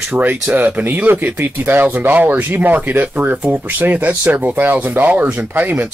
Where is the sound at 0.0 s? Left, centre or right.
Right.